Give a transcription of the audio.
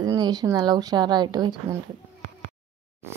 അതിനുശേഷം നല്ല ഉഷാറായിട്ട് വരുന്നുണ്ട്.